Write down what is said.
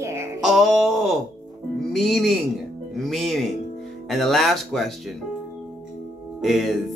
Oh, meaning. Meaning. And the last question is.